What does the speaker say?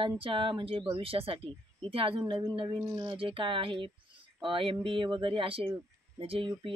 मुलांच्या म्हणजे भविष्यासाठी इथे अजून नवीन नवीन जे काय आहे MBA वगैरे असे जे UP.